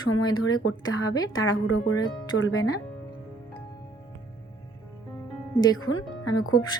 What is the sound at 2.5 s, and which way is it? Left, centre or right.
Speech, centre.